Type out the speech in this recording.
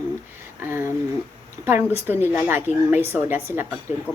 Parang gusto nila laging may soda sila pag tuwing.